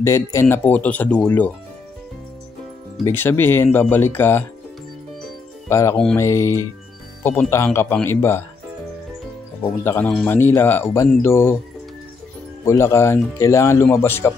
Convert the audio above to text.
Dead end na po ito sa dulo. Ibig sabihin, babalik ka para kung may pupuntahan ka pang iba. Pupunta ka ng Manila, Obando, Bulacan, kailangan lumabas ka.